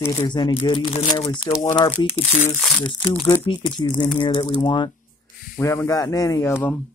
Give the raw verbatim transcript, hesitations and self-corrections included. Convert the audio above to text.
See if there's any goodies in there. We still want our Pikachus. There's two good Pikachus in here that we want. We haven't gotten any of them.